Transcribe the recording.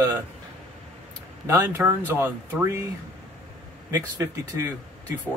9 turns on 3 Mix 52 240.